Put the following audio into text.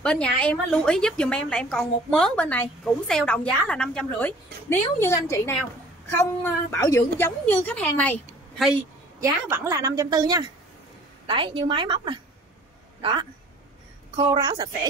Bên nhà em á, lưu ý giúp giùm em là em còn một mớ bên này cũng sale đồng giá là 550. Nếu như anh chị nào không bảo dưỡng giống như khách hàng này thì giá vẫn là 540 nha. Đấy, như máy móc nè. Đó, khô ráo sạch sẽ.